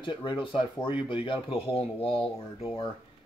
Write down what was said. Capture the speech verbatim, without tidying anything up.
It right outside for you, but you gotta put a hole in the wall or a door.